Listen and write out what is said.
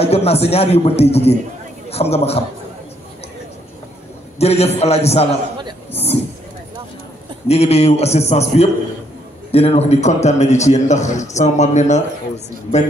Jot naa sa ñaari yóbbante jigéen, xam nga ma xam. Jërëjëf Alaaji Sala, ñu ngi nuyu assistance bi yëpp, di leen wax ni kontaan nañu ci yéen, ndax sama maam nee na benn.